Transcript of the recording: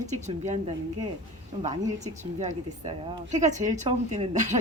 일찍 준비한다는 게 좀 많이 일찍 준비하게 됐어요. 해가 제일 처음 뜨는 나라.